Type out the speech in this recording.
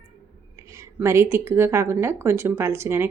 మరీ తిక్కుగా కాకుండా కొంచెం పలచగానే.